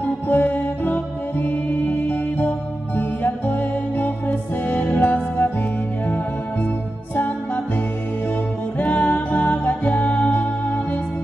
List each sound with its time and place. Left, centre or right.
0.0 s music: left
8.7 s music: left